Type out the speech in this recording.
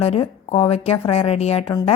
ഒരു കോവയ്ക്ക ഫ്രൈ റെഡിയായിട്ടുണ്ട്.